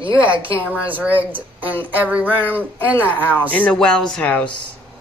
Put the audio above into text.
You had cameras rigged in every room in that house. In the Wells house.